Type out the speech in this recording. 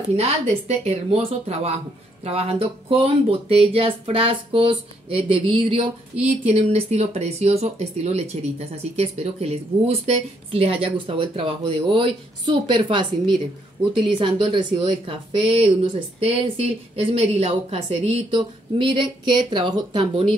Final de este hermoso trabajo, trabajando con botellas, frascos de vidrio, y tienen un estilo precioso, estilo lecheritas. Así que espero que les guste, les haya gustado el trabajo de hoy. Súper fácil, miren, utilizando el residuo del café, unos stencil, esmerilado caserito. Miren qué trabajo tan bonito.